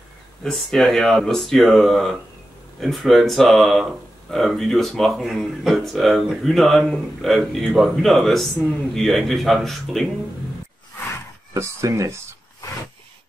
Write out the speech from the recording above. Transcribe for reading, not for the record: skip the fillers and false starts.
Ist der Herr lustige Influencer Videos machen mit Hühnern, über Hühnerwesten, die eigentlich an springen. Bis demnächst.